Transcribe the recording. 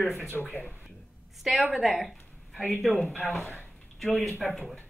If it's okay. Stay over there. How you doing, pal? Julius Pepperwood.